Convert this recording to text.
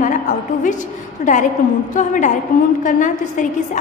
हमारा out to which, तो direct move, तो हमें डायरेक्ट मूव करना है। तो इस तरीके से।